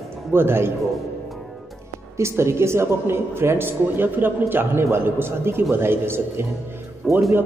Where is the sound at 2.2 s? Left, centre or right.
Right.